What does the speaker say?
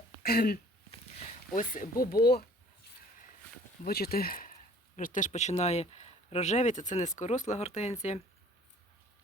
Ось Бобо. Бачите, вже теж починає рожевіти. Це низькоросла гортензія.